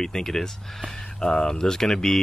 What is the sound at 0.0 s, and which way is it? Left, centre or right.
Speech, centre.